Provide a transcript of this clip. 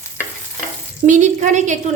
Minute খানেক একটু।